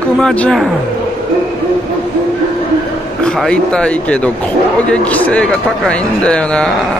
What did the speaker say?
クマじゃん。買いたいけど攻撃性が高いんだよな。